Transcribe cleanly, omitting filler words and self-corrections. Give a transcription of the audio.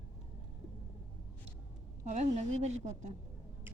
হবে হুনা বাড়ির কথা।